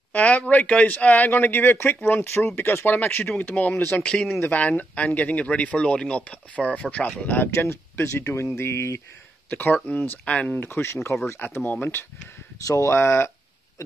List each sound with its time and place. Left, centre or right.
0.1 s speech: centre
4.0 s speech: centre
7.6 s speech: left
9.5 s speech: left
10.7 s speech: left
11.4 s speech: left
12.6 s speech: left